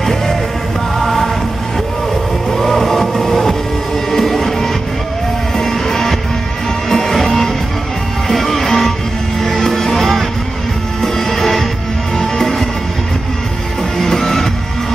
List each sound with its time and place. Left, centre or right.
0.0 s music: centre
2.5 s music: centre
13.9 s music: centre